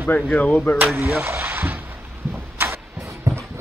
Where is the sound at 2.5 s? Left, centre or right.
Right.